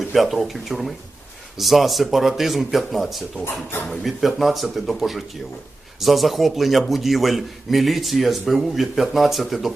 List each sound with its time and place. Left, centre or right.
0.0 s a man's voice: centre
3.4 s speech: left
4.0 s a man's voice: centre